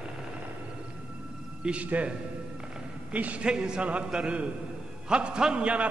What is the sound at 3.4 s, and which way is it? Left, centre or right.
A man's voice, centre.